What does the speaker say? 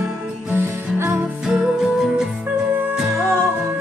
I'm a fool for love.